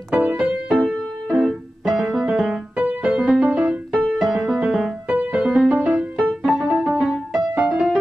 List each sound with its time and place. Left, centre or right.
0.1 s music: centre
1.3 s music: centre
4.3 s music: centre